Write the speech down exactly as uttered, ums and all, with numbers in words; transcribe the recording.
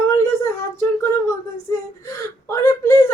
আমার কাছে হাত জোর করে বলতেছি, ওরে প্লিজ।